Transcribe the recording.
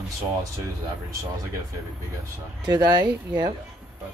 Size too, is average size. They get a fair bit bigger. So. Do they? Yep. Yeah. But